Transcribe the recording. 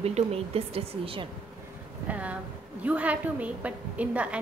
To make this decision. You have to make, but in the end.